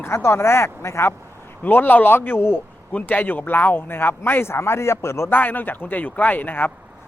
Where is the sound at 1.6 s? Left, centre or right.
Left.